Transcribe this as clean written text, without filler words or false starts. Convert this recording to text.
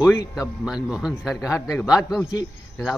हुई तब मनमोहन सरकार तक बात पहुंची।